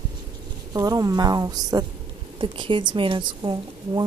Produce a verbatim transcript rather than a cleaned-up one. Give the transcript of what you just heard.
A little mouse that the kids made at school. One.